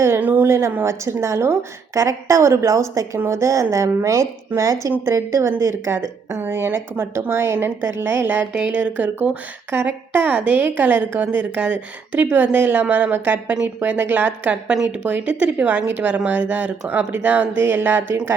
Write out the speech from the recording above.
நூல் நம்ம வச்சுருந்தாலும் கரெக்டாக ஒரு ப்ளவுஸ் தைக்கும் போது அந்த மேட்சிங் த்ரெட்டு வந்து இருக்காது. எனக்கு மட்டுமா என்னென்னு தெரில, எல்லா டெய்லருக்கும் இருக்கும். கரெக்டாக அதே கலருக்கு வந்து இருக்காது. திருப்பி வந்து இல்லாமல் நம்ம கட் பண்ணிட்டு போய் அந்த கிளாத் கட் பண்ணிட்டு போயிட்டு திருப்பி வாங்கிட்டு வர மாதிரி தான் இருக்கும். அப்படி தான் வந்து எல்லாத்தையும்.